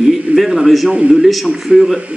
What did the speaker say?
Vers la région de l'échancrure.